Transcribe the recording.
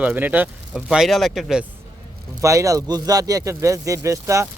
পারবেন। এটা ভাইরাল একটা ড্রেস, ভাইরাল গুজরাটি একটা ড্রেস, যে ড্রেসটা।